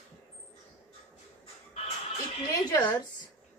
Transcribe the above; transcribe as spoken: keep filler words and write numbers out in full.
It measures.